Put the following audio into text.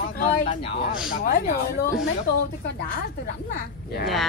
Coi mỗi người luôn, mấy cô tôi coi đã, tôi rảnh mà. Dạ.